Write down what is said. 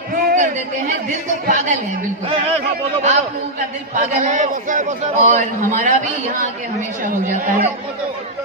Prove कर देते हैं। दिल तो पागल है, बिल्कुल। आप लोगों का दिल पागल है और हमारा भी यहाँ आके हमेशा हो जाता है।